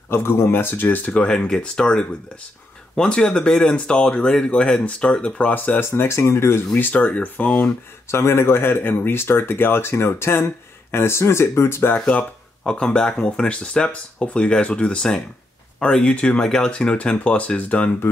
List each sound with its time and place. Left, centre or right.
0.1 s speech: left
1.5 s speech: centre
5.5 s speech: left
5.9 s speech: left
6.8 s speech: left
8.1 s speech: left
12.1 s speech: centre